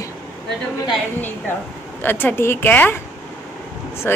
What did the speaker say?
But अभी time नहीं था। अच्छा ठीक है। सो।